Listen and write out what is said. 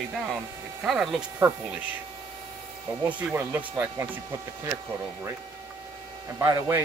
Down, it kind of looks purplish, but we'll see what it looks like once you put the Clearcoat over it. And by the way,